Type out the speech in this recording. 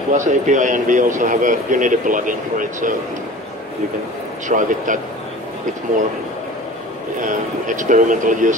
WASAPI, and we also have a Unity plugin for it, so you can try with that with more experimental use.